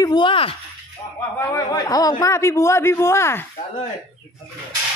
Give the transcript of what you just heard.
พี่บัว เอาออกมาพี่บัว พี่บัว เลย